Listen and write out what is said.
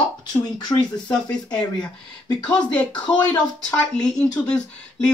Up to increase the surface area. Because they're coiled off tightly into this little